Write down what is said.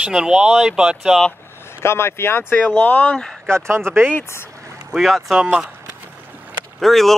Than walleye, but got my fiance along, got tons of baits. We got some very little.